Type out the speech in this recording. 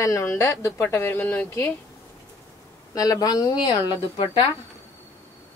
തന്നെ ഉണ്ട്. ദുപ്പട്ട വരുമ്പോ നോക്കി, നല്ല ഭംഗിയുള്ള ദുപ്പട്ട.